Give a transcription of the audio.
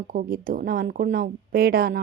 ಹೋಗಿದ್ದು. ನಾವು ಅಂದ್ಕೊಂಡು ನಾವು ಬೇಡ.